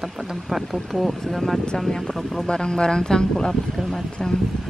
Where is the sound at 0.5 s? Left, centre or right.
Centre.